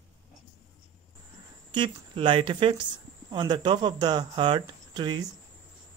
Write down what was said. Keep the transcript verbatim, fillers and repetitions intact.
Keep light effects on the top of the hard trees.